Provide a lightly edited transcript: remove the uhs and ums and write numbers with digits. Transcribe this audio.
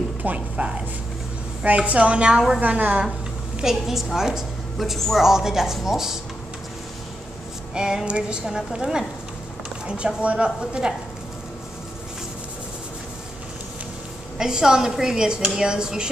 2.5. Right, so now we're gonna take these cards, which were all the decimals, and we're just gonna put them in and shuffle it up with the deck. As you saw in the previous videos, you should